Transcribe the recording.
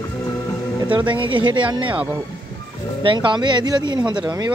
එතකොට දැන් ඒකේ හෙට යන්නේ ආපහු. දැන් කඹේ ඇදිලා තියෙන්නේ හොඳටම. මේ.